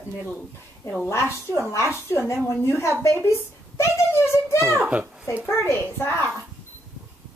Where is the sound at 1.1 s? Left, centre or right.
Left.